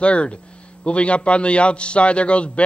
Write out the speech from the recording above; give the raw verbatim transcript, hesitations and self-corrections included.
Third. Moving up on the outside, there goes.